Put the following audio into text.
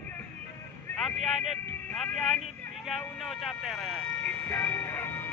Happy Anib, Happy Anib, Liga 1 chapter. Ayan.